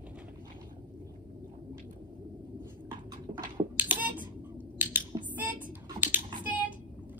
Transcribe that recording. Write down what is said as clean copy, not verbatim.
Sit. Sit. Stand.